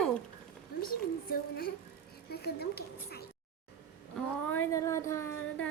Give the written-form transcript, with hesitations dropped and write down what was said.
มันไม่ใช่บิงซูนะ มันคือน้ำแข็งใส โอ้ยดาราทาดา